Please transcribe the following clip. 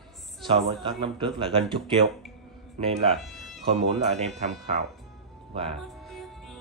So với các năm trước là gần chục triệu. Nên là Khôi muốn là anh em tham khảo và.